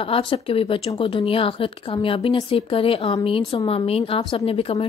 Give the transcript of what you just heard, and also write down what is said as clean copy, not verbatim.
आप सबके भी बच्चों को दुनिया आखिरत की कामयाबी नसीब करे, आमीन सुम्मा आमीन। आप सबने भी कमेंट।